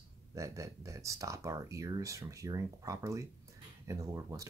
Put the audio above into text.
that stop our ears from hearing properly. And the Lord wants to